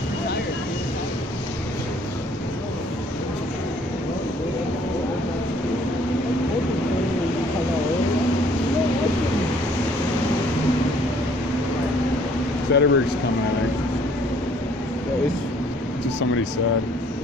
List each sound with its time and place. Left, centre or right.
12.7 s speech: left